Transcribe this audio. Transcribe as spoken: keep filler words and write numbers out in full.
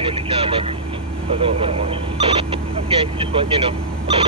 With the camera. Doesn't look like much. Okay, just let you know.